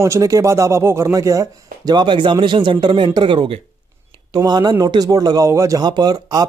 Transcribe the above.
पहुंचने के बाद आपको करना क्या है, जब आप एग्जामिनेशन सेंटर में एंटर करोगे तो वहाँ ना नोटिस बोर्ड लगा होगा जहाँ पर आप।